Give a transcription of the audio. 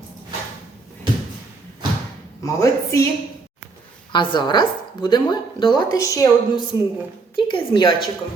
Молодці! А зараз будемо долати ще одну смугу, тільки з м'ячиком.